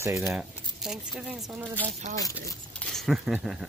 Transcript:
Say that. Thanksgiving is one of the best holidays.